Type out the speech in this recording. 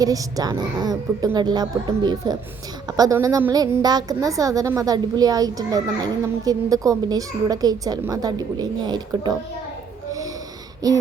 ഇഷ്ടമാണ് പുട്ടും കടല, പുട്ടും ബീഫ്. അപ്പോൾ അതുകൊണ്ട് നമ്മൾ ഉണ്ടാക്കുന്ന സാധനം അത് അടിപൊളിയായിട്ടുണ്ടെന്നുണ്ടെങ്കിൽ നമുക്ക് എന്ത് കോമ്പിനേഷനിലൂടെ കഴിച്ചാലും അത് അടിപൊളി തന്നെയായിരിക്കും കേട്ടോ.